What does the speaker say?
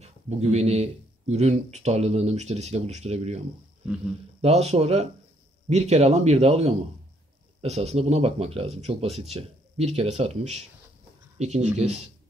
Bu güveni, ürün tutarlılığını müşterisiyle buluşturabiliyor mu? Daha sonra bir kere alan bir daha alıyor mu? Esasında buna bakmak lazım çok basitçe. Bir kere satmış, ikinci kez.